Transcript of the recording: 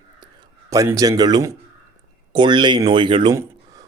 பஞ்சங்களும் கொள்ளை நோய்களும்.